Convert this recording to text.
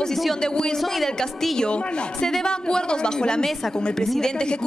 Posición de Wilson y del Castillo se deba a acuerdos bajo la mesa con el presidente ejecutivo.